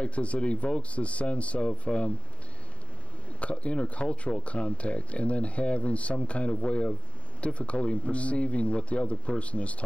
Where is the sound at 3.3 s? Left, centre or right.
Left.